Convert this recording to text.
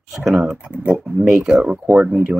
Just gonna record me doing.